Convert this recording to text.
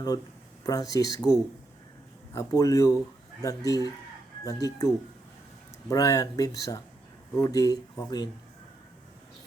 Francis Go, Apollo Landicho, Brian Bimsa, Rudy Joaquin.